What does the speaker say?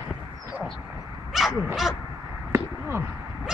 Oh.